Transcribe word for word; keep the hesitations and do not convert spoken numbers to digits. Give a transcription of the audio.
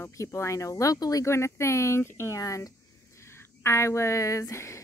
People I know locally going to think? And I was